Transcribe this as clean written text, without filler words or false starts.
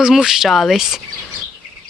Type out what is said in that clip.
Возмущались.